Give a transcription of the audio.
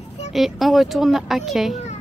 Et on retourne à quai.